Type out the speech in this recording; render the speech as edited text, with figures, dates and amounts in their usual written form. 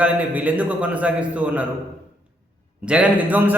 వీళ్ళెందుకు కొనసాగిస్తూ ఉన్నారు? జగన్ విధ్వంస.